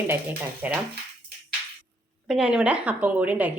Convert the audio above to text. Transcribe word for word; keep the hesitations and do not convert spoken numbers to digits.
ഉണ്ടാക്കി കാണിച്ചു തരാം. അപ്പം ഞാനിവിടെ അപ്പം കൂടി ഉണ്ടാക്കി.